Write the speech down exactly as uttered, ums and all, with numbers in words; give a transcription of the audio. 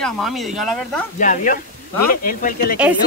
Mami, diga la verdad. Ya vio. ¿Ah? Mire, él fue el que le Es